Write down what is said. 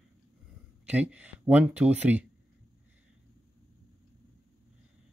Okay، 1 2 3.